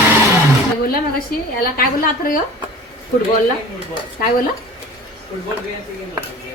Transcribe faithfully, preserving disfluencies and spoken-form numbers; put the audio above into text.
काय बोलला मगाशी? याला काय बोलला आता रे ह्यो? फुटबॉलला काय बोलला? फुटबॉल.